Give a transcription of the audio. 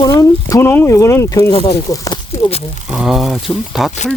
이거는 분홍, 이거는 병사다리 꽃. 같이 찍어보세요. 아, 좀 다 틀리.